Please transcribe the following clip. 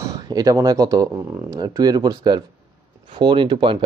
এটা মনে হয় কত, 2 এর উপর square, 4 into 0.5।